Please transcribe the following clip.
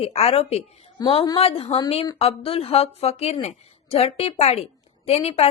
આરોપી મોહમ્મદ હમીમ અબ્દુલ હક ફકીરને ઝડપી પાડી તેની પાસે.